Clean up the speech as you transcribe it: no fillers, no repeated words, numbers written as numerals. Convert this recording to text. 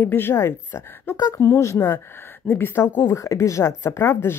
Обижаются. Ну как можно на бестолковых обижаться, правда же?